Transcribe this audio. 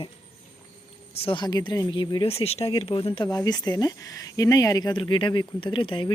So ಹಾಗಿದ್ದರೆ ನಿಮಗೆ ಈ ವಿಡಿಯೋಸ್ ಇಷ್ಟ ಆಗಿರ್ಬೋದು ಅಂತ ಭಾವಿಸ್ತೇನೆ. ಇನ್ನು ಯಾರಿಗಾದರೂ ಗಿಡ ಬೇಕು ಅಂತಂದರೆ ದಯವಿಟ್ಟು.